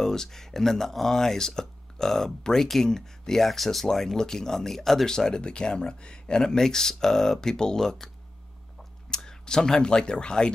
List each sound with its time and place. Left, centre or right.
0.0 s speech: centre
9.1 s speech: centre